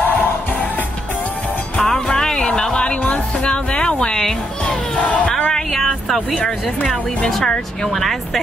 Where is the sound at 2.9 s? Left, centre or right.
Left.